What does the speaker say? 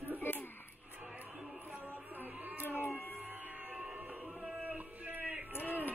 Yes.